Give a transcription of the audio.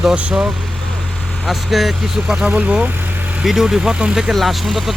দর্শক, আজকে কিছু কথা বলবো, ভিডিওটি প্রথম থেকে লাস্ট পর্যন্ত।